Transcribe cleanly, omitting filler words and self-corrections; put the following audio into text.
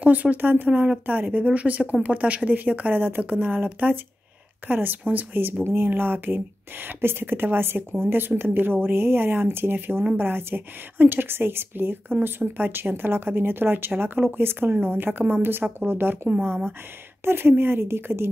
Consultant în alăptare, bebelușul se comportă așa de fiecare dată când îl alăptați? Ca răspuns, voi izbucni în lacrimi. Peste câteva secunde sunt în biroul ei, iar ea îmi ține fiul în brațe. Încerc să explic că nu sunt pacientă la cabinetul acela, că locuiesc în Londra, că m-am dus acolo doar cu mama, dar femeia ridică din